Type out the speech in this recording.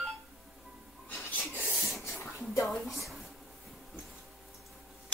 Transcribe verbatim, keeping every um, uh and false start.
Fucking dies.